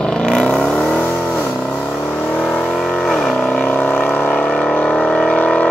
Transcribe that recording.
(no speech)